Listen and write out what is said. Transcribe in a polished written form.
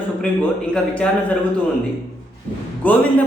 Supreme court ఇంకా విచారణ జరుగుతూ ఉంది. గోవింద.